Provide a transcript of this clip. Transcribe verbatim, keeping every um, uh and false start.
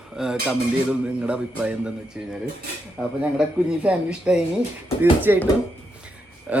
Comment ചെയ്തോളൂ നിങ്ങളുടെ അഭിപ്രായം എന്താണെന്ന് വെച്ച് കഴിഞ്ഞാൽ. അപ്പോൾ ഞങ്ങളുടെ കുഞ്ഞി ഫാമിലി ഇഷ്ടമായെങ്കിൽ തീർച്ചയായിട്ടും.